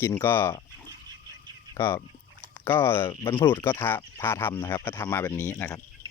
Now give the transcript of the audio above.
กินก็ บรรพบุรุษก็พาทำนะครับ ก็ทำมาแบบนี้นะครับ